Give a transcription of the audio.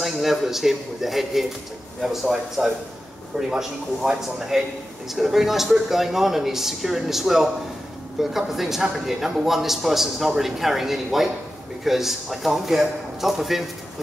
Same level as him with the head here, the other side, so pretty much equal heights on the head. He's got a very nice grip going on and he's securing this well. But a couple of things happen here. Number one, this person's not really carrying any weight because I can't get on top of him.